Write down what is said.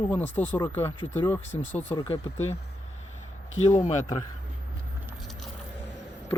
На 144 745 кілометрах.